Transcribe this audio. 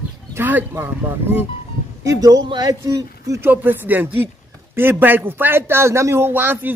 Chai, mama me. If the almighty future president fit pay bike for 5,000, na me hold 150.